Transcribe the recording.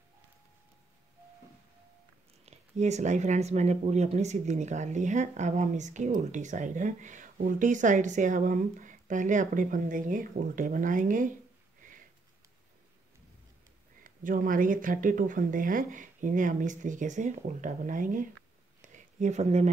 ये सिलाई फ्रेंड्स मैंने पूरी अपनी सीधी निकाल ली है। अब हम इसकी उल्टी साइड है, उल्टी साइड से अब हम पहले अपने फंदे ये उल्टे बनाएंगे। जो हमारे ये 32 फंदे हैं इन्हें हम इस तरीके से उल्टा बनाएंगे। ये फंदे मैं।